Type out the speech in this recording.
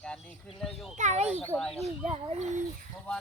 การดีขึ้นแล้วโยก กาลี สบายครับ เมื่อวาน